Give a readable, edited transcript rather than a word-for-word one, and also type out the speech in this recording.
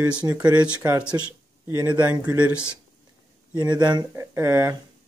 Seviyesini yukarıya çıkartır. Yeniden güleriz. Yeniden.